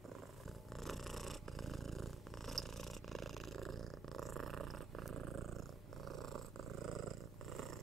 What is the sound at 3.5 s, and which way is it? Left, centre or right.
Purr, right.